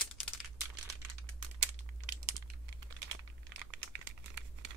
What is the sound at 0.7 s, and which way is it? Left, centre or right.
Crumpling, right.